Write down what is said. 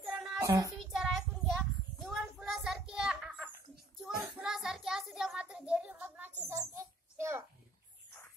मित्रांनो, आजचा सुविचार ऐकून घ्या. जीवन फुलासारखे असू द्या, मात्र धैर्य मधमाशीसारखे ठेवा.